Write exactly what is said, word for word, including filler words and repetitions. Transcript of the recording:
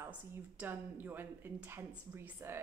So you've done your in- intense research.